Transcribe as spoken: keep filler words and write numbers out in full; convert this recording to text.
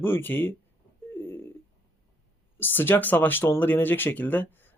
Bu ülkeyi sıcak savaşta onları yenecek şekilde.